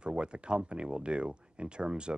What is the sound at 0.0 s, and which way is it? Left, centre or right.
Speech, right.